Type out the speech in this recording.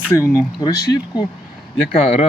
Масивну решітку, яка